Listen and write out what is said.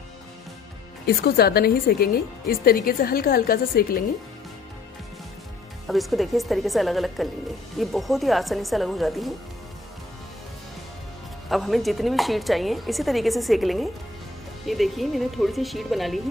इसको ज़्यादा नहीं सेकेंगे, इस तरीके से हल्का हल्का सा सेक लेंगे। अब इसको देखिए इस तरीके से अलग अलग कर लेंगे। ये बहुत ही आसानी से अलग हो जाती है। अब हमें जितनी भी शीट चाहिए इसी तरीके से सेक लेंगे। ये देखिए मैंने थोड़ी सी शीट बना ली है।